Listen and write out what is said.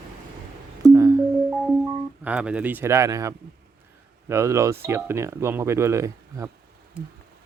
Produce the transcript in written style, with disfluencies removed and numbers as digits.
แบตเตอรี่ใช้ได้นะครับ แล้วเราเสียบตัวเนี้ยรวมเข้าไปด้วยเลยนะครับ